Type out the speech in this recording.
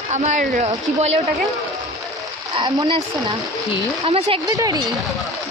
আমার কি বলে ওটাকে, মনে আসছে না। কি? আমার সেক্রেটারি।